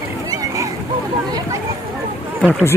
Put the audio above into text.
Так.